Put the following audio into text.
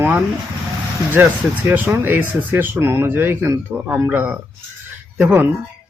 যা সিচুয়েশন, এই সিচুয়েশন অনুযায়ী কিন্তু আমরা দেখুন।